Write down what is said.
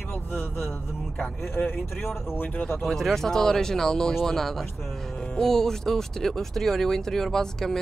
Nível de mecânico, o interior está todo O interior está todo original, não levou a nada. O exterior e o interior basicamente.